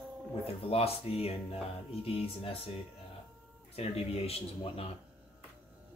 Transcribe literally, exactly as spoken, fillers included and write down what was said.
With their velocity and uh, E Ds and S A, uh, standard deviations and whatnot.